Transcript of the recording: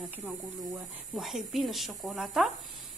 كما نقولوا محبين الشوكولاتة.